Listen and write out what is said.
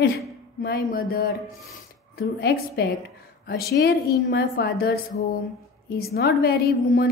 My mother to expect a share in my father's home is not very womanly.